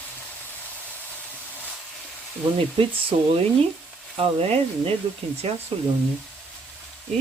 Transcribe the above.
Вони підсолені, але не до кінця сольоні. І